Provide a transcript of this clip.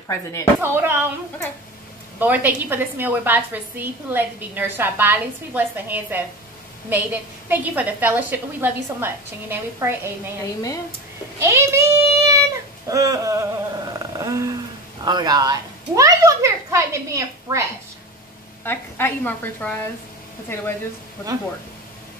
President. Hold on. Okay. Lord, thank you for this meal we're about to receive. Please let it be nourished our bodies. We bless the hands that made it. Thank you for the fellowship, and we love you so much. In your name we pray. Amen. Amen. Amen. Oh my God. Why are you up here cutting and being fresh? I eat my french fries, potato wedges with a fork.